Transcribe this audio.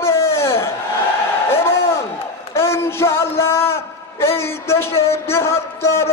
এবং ইনশাআল্লাহ এই দেশে বৃহত্তর।